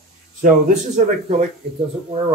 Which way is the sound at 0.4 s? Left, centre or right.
Right.